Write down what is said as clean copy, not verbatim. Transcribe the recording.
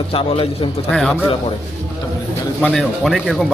চা বলায় যে সমস্ত হ্যাঁ, আমরা ছাত্রছাত্রীরা পড়ে। মানে অনেক এরকম।